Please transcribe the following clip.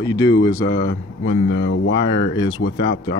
What you do is when the wire is without the